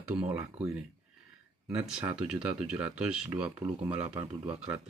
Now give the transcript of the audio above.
Itu mau laku ini. Net 1.720,82 karat.